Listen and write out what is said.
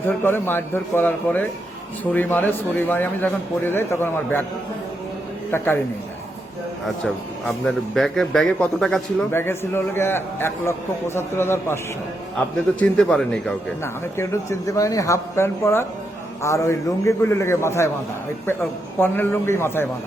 মারধর করে, মারধর করার পরে ছুরি মারে। ছুরি মারে আমি যখন পড়ে যাই তখন আমার ব্যাগটা কাড়িয়ে নিয়ে যায়। আচ্ছা, আপনার ব্যাগে ব্যাগে কত টাকা ছিল? ব্যাগে ছিল হলো গিয়ে 1,75,500। আপনি তো চিনতে পারেননি কাউকে? না, আমি কেউ চিনতে পারিনি। হাফ প্যান্ট পরা আর ওই লুঙ্গিগুলো লেগে মাথায় বাঁধা, ওই পণ্যের লুঙ্গি মাথায় বাঁধা।